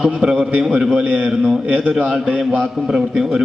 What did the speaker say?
വാക്കും പ്രവൃത്തിയും ഒരുപോലെയായിരുന്നു. ഏതൊരാളുടെയും വാക്കും പ്രവൃത്തിയും.